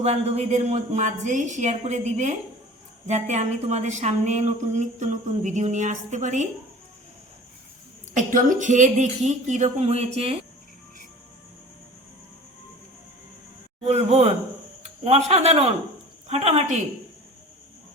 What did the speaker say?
বান্ধবীদের মাঝেই শেয়ার করে দিবে, যাতে আমি তোমাদের সামনে নিত্য নতুন ভিডিও নিয়ে আসতে পারি। একটু আমি খেয়ে দেখি কীরকম হয়েছে। বলবো অসাধারণ, ফাটাফাটি।